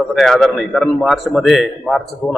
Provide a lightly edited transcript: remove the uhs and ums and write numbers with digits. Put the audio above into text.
काही आधार नाही, कारण मार्च 2.